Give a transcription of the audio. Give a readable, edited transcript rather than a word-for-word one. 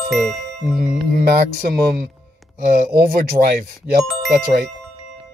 For maximum overdrive. Yep, that's right.